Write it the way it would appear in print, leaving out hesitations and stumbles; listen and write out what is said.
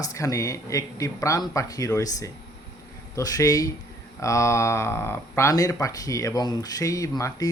মাঝখানে একটি প্রাণ পাখি রয়েছে। তো সেই প্রাণের পাখি এবং সেই মাটির।